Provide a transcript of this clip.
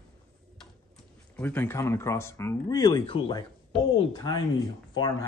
We've been coming across some really cool, like old-timey farmhouse.